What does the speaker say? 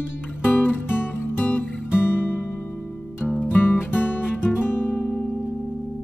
(no speech)